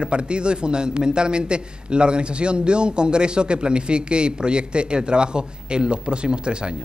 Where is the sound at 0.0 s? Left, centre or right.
Right.